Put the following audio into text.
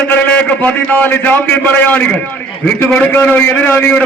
14 champion പടയാളികൾ വിട്ടുകൊടുക്കാനോ എതിരാളിയുടെ.